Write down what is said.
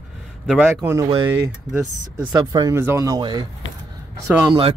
The rack on the way, this subframe is on the way. So I'm like,